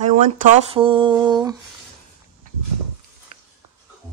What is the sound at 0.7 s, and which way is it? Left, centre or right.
Speech, centre.